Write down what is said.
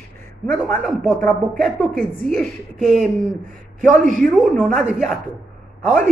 Una domanda un po' trabocchetto che Ziyech, che Oli Giroud non ha deviato. A Oli